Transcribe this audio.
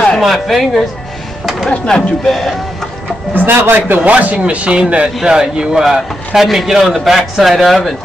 To my fingers. That's not too bad. It's not like the washing machine that you had me get on the backside of and.